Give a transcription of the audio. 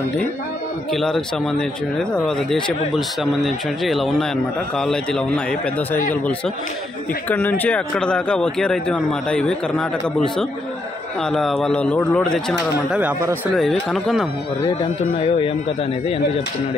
కిలారికి సంబంధించిన తర్వాత దేశీయపు బుల్స్ సంబంధించిన ఇలా ఉన్నాయన్నమాట. కాళ్ళు అయితే ఇలా ఉన్నాయి, పెద్ద సైజు గల బుల్స్. ఇక్కడ నుంచి అక్కడ దాకా ఒకే రైతు అనమాట. ఇవి కర్ణాటక బుల్స్. అలా వాళ్ళు లోడ్ లోడ్ తెచ్చినారన్నమాట. వ్యాపారస్తులు ఇవి. కనుక్కుందాము రేట్ ఎంత ఉన్నాయో ఏం కథ అనేది, ఎంత చెప్తున్నాడు.